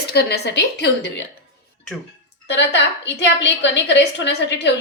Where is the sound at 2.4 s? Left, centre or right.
Left.